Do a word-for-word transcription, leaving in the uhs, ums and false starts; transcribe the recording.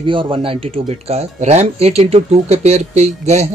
और one ninety two bit का है। RAM eight into two के पेयर पे गए हैं।